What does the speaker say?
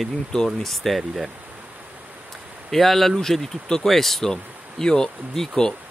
Dintorni sterile. E alla luce di tutto questo io dico